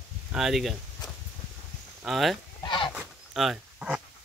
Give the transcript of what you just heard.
আয় এদিকে আয়, আয়।